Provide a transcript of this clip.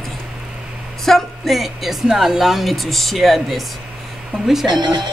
Something is not allowing me to share this. I wish I know.